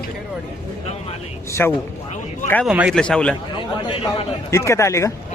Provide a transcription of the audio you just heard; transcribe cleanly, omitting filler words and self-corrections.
शाहू. काय भाव मागितलं शाहूला? इतक्यात आले का?